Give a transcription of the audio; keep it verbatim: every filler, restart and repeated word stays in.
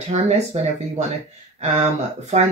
Timeless. Whenever you want to um, find.